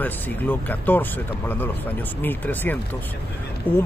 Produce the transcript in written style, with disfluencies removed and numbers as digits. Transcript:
Del siglo XIV, estamos hablando de los años 1300, hubo un